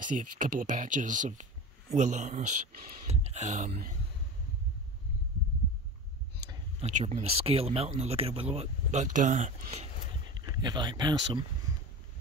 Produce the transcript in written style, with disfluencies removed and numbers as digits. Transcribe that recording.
See a couple of patches of willows. Not sure if I'm going to scale a mountain to look at a willow, but if I pass them,